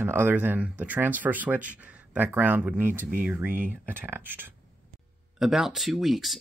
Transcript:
Other than the transfer switch, that ground would need to be reattached. About 2 weeks